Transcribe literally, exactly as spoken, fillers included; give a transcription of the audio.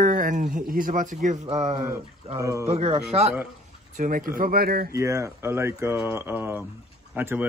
And he's about to give uh, uh, Booger a shot to make him feel better. Yeah, uh, like uh, um, antibiotics.